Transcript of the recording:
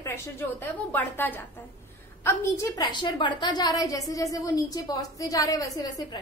Pressure जो होता है वो बढ़ता जाता है। अब नीचे प्रेशर बढ़ता जा रहा है, जैसे जैसे वो नीचे पहुंचते जा रहे हैं वैसे वैसे।